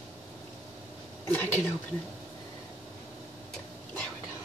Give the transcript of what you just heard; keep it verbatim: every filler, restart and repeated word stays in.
If I can open it. There we go.